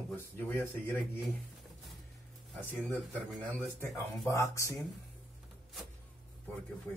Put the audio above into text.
Pues yo voy a seguir aquí terminando este unboxing, porque pues.